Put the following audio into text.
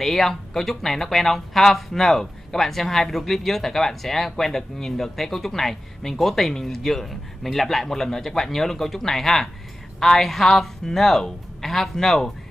Để ý không? Cấu trúc này nó quen không? Have no. Các bạn xem hai video clip trước thì các bạn sẽ quen được, nhìn được thấy cấu trúc này. Mình cố tình mình lặp lại một lần nữa cho các bạn nhớ luôn cấu trúc này ha. I have no. I have no.